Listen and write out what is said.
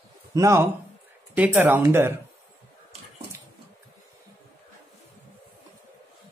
Now take a rounder.